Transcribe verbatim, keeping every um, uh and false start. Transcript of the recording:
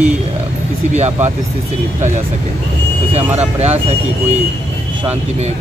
किसी भी आपात स्थिति से निपटा जा सके। जैसे हमारा प्रयास है कि कोई शांति में।